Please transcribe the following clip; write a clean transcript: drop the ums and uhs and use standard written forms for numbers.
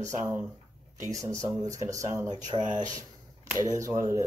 Sound decent, some of it's gonna sound like trash. It is what it